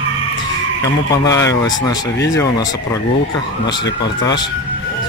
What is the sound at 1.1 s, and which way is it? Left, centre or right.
Speech, centre.